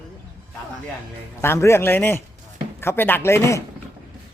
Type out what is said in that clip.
ตามเรื่องเลยครับ ตามเรื่องเลยนี่ เขาไปดักเลยนี่